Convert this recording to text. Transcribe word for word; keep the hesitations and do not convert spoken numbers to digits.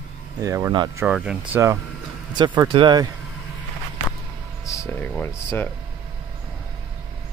Yeah, we're not charging. So that's it for today. Let's see what it's set.